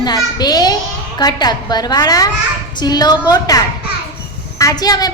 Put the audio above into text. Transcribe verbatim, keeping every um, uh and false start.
નાથ બે, ઘટક બરવાળા, જિલ્લો બોટાદ. આજે અમે.